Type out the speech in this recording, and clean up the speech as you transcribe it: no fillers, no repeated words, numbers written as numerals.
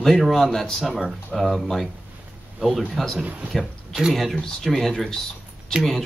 Later on that summer, my older cousin, he kept, Jimi Hendrix, Jimi Hendrix, Jimi Hendrix.